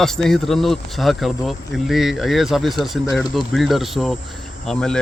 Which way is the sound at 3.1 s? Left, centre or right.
Centre.